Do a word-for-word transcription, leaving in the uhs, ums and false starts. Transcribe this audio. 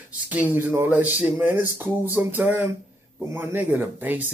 Schemes and all that shit, man. It's cool sometimes. But my nigga, the basics.